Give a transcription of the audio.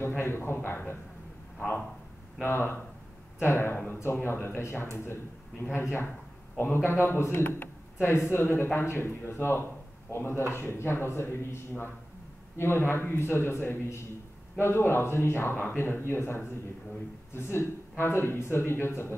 就看一个空白的。好，那再来我们重要的在下面这里，您看一下，我们刚刚不是在设那个单选题的时候，我们的选项都是 A、B、C 吗？因为它预设就是 A、B、C。那如果老师你想要把它变成1、2、3、4也可以，只是它这里一设定就整个。